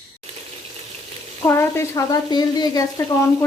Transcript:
কড়াতে সাদা তেল দিয়ে গ্যাসটাকে অন করে।